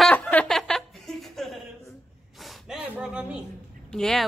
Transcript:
Because that broke on me. Yeah.